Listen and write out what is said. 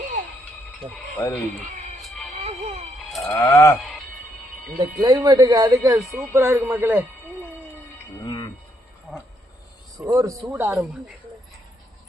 இந்த கிளைமேட்டுக்கு அதுக்கு சூப்பரா இருக்கு மக்களே. சோறு சூடு ஆரம்பம்.